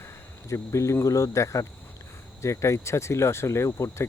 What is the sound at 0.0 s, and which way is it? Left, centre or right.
Speech, left.